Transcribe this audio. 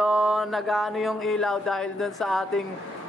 Nag-ano yung ilaw dahil dun sa ating